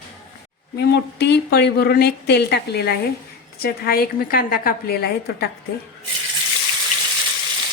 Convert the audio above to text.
मी मोठी पळी भरून एक तेल टाकलेलं आहे. त्याच्यात हा एक मी कांदा कापलेला आहे, तो टाकते.